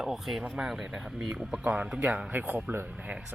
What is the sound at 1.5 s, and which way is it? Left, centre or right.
Speech, right.